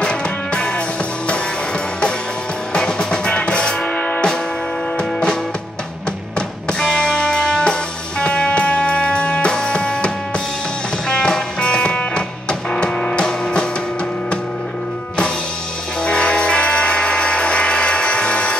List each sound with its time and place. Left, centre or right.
0.0 s music: centre
2.7 s music: centre
6.8 s music: centre
16.0 s music: centre